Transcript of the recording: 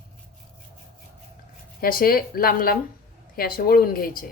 हे असे लांब लांब हे असे वळून घ्यायचे.